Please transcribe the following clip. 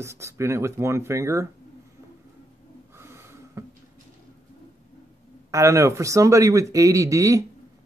Spin it with one finger. I don't know, for somebody with ADD,